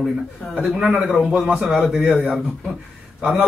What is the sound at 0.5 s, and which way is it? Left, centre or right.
A man's voice, centre.